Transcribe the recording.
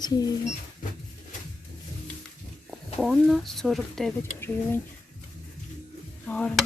Цією кухонна 49 гривень. Гарно.